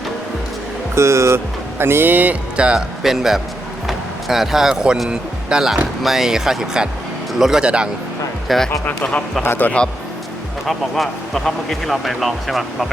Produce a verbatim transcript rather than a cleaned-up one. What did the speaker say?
คืออันนี้จะเป็นแบบ อ่าถ้าคนด้านหลังไม่คาดเข็มขัดรถก็จะดัง ใช่ ใช่ไหม ท็อปนะตัวท็อป อ่าตัวท็อป ตัวท็อปบอกว่าตัวท็อปเมื่อกี้ที่เราไปลองใช่ป่ะเราไป